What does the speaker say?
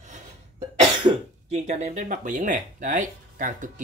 Chuyên cho anh em đến mặt biển nè. Đấy, càng cực kỳ.